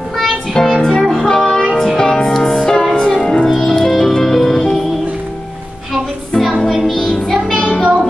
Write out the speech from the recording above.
My tender heart tends to start to bleed. And when someone needs a makeover.